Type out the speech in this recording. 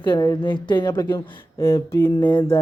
എഴുന്നേറ്റ് കഴിഞ്ഞപ്പോഴേക്കും പിന്നെ.